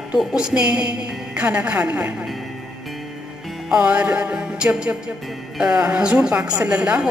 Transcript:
तो उसने खाना खा लिया। और जब हुज़ूर पाक सल्लल्लाहु।